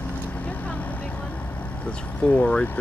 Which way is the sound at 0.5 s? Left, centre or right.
Left.